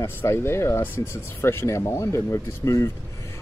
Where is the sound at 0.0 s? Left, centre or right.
Left.